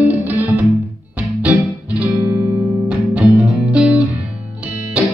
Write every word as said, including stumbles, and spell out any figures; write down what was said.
(no speech)